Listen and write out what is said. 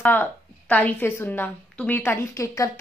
तारीफ़ें सुनना, तू मेरी तारीफ के करता।